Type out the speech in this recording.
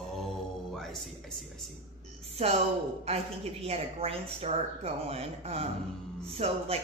Oh, I see. So I think if he had a grain start going, so like.